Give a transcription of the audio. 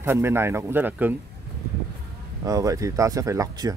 Thân bên này nó cũng rất là cứng. Vậy thì ta sẽ phải lọc chuyển.